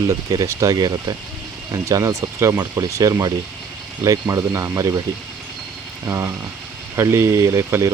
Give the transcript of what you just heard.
ಅದಕ್ಕೆ ರೆಸ್ಟ್ ಆಗೇ ಇರುತ್ತೆ. ನನ್ನ ಚಾನಲ್ ಸಬ್ಸ್ಕ್ರೈಬ್ ಮಾಡ್ಕೊಳ್ಳಿ, ಶೇರ್ ಮಾಡಿ, ಲೈಕ್ ಮಾಡೋದನ್ನು ಮರಿಬೇಡಿ. ಹಳ್ಳಿ ಲೈಫಲ್ಲಿ.